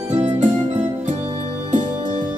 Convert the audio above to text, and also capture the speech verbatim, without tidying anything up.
(no speech)